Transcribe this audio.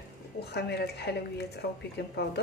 وخميره الحلويات او baking powder.